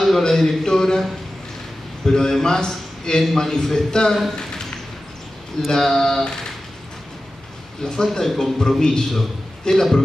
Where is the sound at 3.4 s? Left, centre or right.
Centre.